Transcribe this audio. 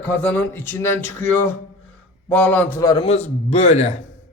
Kazanın içinden çıkıyor. Bağlantılarımız böyle.